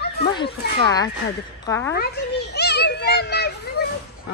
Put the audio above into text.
ما هي فقاعات، هذه فقاعات.